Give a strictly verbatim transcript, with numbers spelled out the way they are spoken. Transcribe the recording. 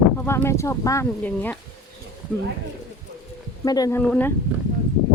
เพราะว่าแม่ชอบบ้านอย่างเงี้ย อืม แม่เดินทางนู้นนะ